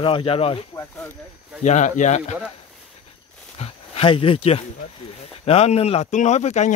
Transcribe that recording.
Rồi, dạ rồi. Dạ, dạ. Hay ghê chưa? Đó, nên là Tuấn nói với cả nhà.